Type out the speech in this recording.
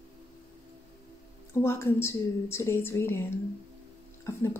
Welcome to today's reading of Napoleon.